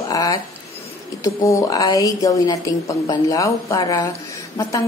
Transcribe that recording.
At ito po ay gawin nating pangbanlaw para matanggal.